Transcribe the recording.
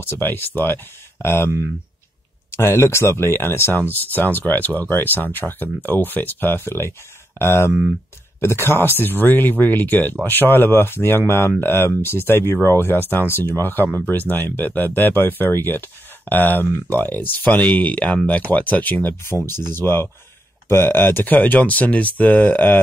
Water based. Like, and it looks lovely and it sounds great as well. Great soundtrack and all fits perfectly. But the cast is really, really good. Like Shia LeBeouf and the young man, it's his debut role, who has Down syndrome. I can't remember his name, but they're both very good. Like it's funny and they're quite touching, their performances as well. But Dakota Johnson is the